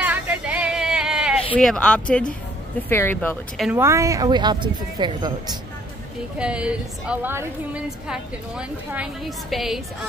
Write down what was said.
We have opted the ferry boat. And why are we opting for the ferry boat? Because a lot of humans packed in one tiny space.